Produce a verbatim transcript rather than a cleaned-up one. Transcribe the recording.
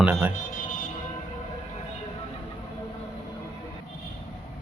মনে হয়।